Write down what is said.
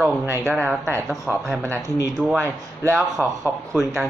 รงไงก็แล้วแต่ต้องขออภัยมาณที่นี้ด้วย แล้วขอขอบคุณการ